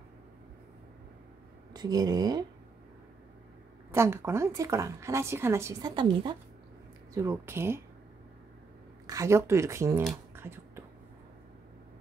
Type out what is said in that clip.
두 개를 짱가 거랑 제 거랑 하나씩 하나씩 샀답니다. 이렇게 가격도 이렇게 있네요. 가격도.